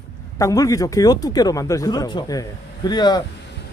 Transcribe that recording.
딱 물기 좋게 요 두께로 만드셨더라고요. 그렇죠. 예. 그래야.